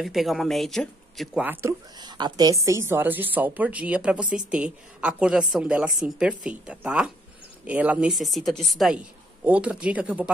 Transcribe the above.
Deve pegar uma média de 4 até 6 horas de sol por dia pra vocês terem a coloração dela assim perfeita, tá? Ela necessita disso daí. Outra dica que eu vou